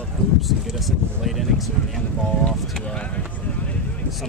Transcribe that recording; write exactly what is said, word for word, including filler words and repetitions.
Up hoops and get us into the late innings so we can hand the ball off to uh, some.